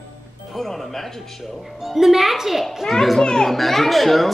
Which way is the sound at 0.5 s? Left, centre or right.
Centre.